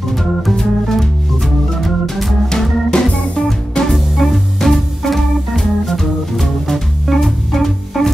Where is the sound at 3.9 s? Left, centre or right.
Centre.